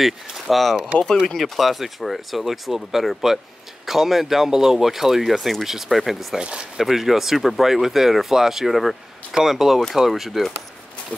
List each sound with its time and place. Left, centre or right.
0.0 s speech: centre
6.3 s speech: centre
6.8 s speech: centre